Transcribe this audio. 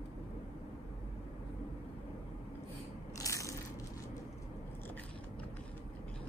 (no speech)